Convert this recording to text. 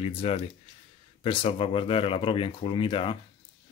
Utilizzati per salvaguardare la propria incolumità.